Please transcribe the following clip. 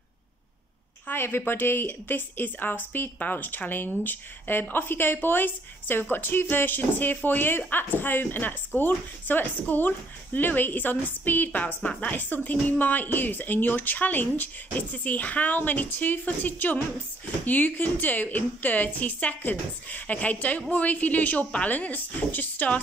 Hi everybody, this is our speed bounce challenge. Off you go, boys. So we've got two versions here for you, at home and at school. So at school, Louis is on the speed bounce mat. That is something you might use, and your challenge is to see how many two-footed jumps you can do in 30 seconds. Okay, don't worry if you lose your balance, just start.